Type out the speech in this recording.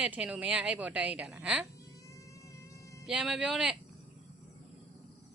ထင်လို့မင်းကအဲ့ပေါ်တက်အိတ်တာလားဟမ်ပြန်မပြောနဲ့။